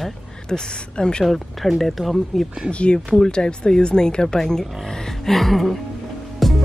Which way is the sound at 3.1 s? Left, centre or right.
Left.